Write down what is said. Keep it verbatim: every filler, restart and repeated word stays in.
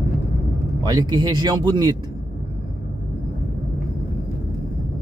Olha que região bonita.